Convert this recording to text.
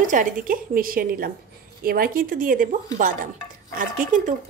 চারিদিকে মিশিয়ে নিলাম। এবার কিন্তু দিয়ে দেব বাদাম। আজকে কিন্তু